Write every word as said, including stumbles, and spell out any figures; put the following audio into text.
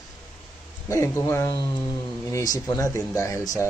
Ngayon, kung ang iniisip po natin dahil sa